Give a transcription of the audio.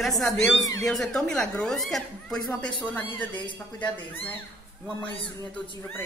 Graças a Deus, Deus é tão milagroso que pôs uma pessoa na vida deles para cuidar deles, né? Uma mãezinha adotiva para